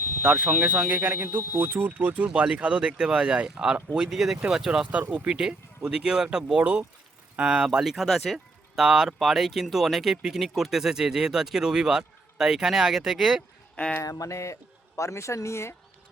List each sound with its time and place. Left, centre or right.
0.2 s speech: right
2.2 s speech: right
4.9 s speech: right
5.3 s speech: centre
7.9 s speech: centre
8.7 s speech: centre
13.7 s speech: left
14.0 s speech: left